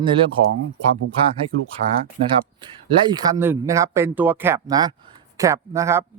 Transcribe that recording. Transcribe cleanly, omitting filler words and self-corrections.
ในเรื่องของความคุ้มค่าให้ลูกค้านะครับ และอีกคันหนึ่งนะครับเป็นตัว cab นะ cab นะครับ